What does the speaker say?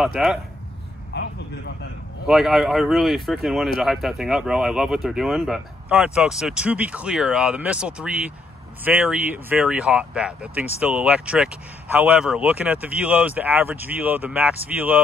About that? I don't feel good about that at all. Like, I really freaking wanted to hype that thing up, bro. I love what they're doing, but. All right, folks, so to be clear, the Missile 3, very, very hot bat. That thing's still electric. However, looking at the velos, the average velo, the max velo,